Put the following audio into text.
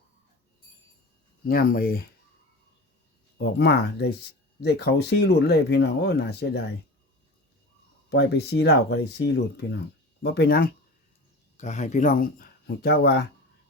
ย่ำไป ออกมาได้เขาซี่หลุดเลยพี่น้องโอ้น่าเสียดาย ปล่อยไปซี่เหล้าก็ได้ซี่หลุดพี่น้องบ่เป็นหยัง ก็ให้พี่น้องหูเจ้าว่า